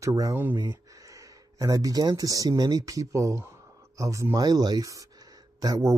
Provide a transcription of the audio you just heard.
Around me, and I began to see many people of my life that were